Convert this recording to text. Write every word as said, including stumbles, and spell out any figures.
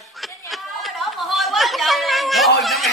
Đổ mồ hôi quá trời. Thôi.